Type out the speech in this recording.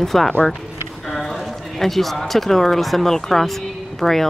Flatwork. And she took it over some little cross braille.